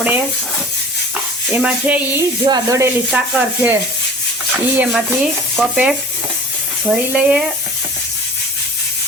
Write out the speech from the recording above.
આપણે એમાં છે એ જો આ દળેલી સાકર છે એ એમાંથી કપેક ભરી લઈએ.